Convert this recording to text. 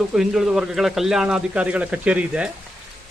ಹಿಂದುಳಿದ ವರ್ಗಗಳ ಕಲ್ಯಾಣಾಧಿಕಾರಿಗಳ ಕಚೇರಿ ಇದೆ.